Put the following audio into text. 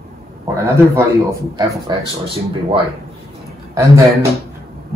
Or another value of f of x, or simply y. And then